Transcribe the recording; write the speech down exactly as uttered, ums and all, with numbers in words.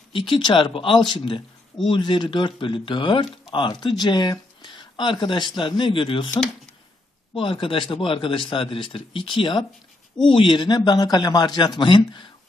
iki çarpı al şimdi. U üzeri dört bölü dört artı C. Arkadaşlar ne görüyorsun? Bu arkadaşla bu arkadaş sadeleştir. iki yap. U yerine bana kalem harcatmayın.